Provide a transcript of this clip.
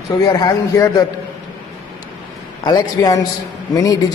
So we are having here that Alexvion's mini